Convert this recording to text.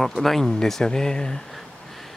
ないんですよね。